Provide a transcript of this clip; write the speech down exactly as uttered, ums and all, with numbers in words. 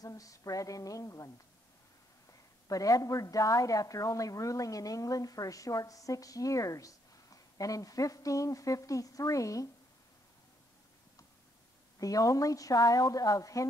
Spread in England. But Edward died after only ruling in England for a short six years. And in fifteen fifty-three, the only child of Henry